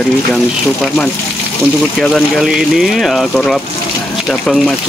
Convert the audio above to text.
Dari Gang Suparman. Untuk kegiatan kali ini, Korlap Cabang Masjid.